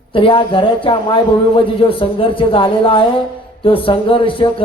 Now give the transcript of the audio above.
तर या झऱ्याच्या मायभूमीमध्ये जो संघर्ष झालेला आहे तो संघर्ष.